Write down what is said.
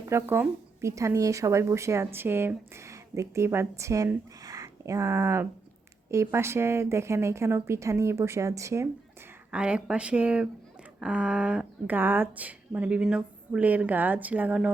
রকম পিঠা নিয়ে সবাই বসে আছে, দেখতেই পাচ্ছেন। এই পাশে দেখেন এখানেও পিঠা নিয়ে বসে আছে। আর এক পাশে গাছ, মানে বিভিন্ন ফুলের গাছ লাগানো।